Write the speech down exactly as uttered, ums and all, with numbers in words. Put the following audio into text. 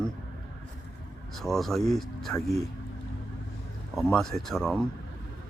서서히 자기 엄마 새처럼.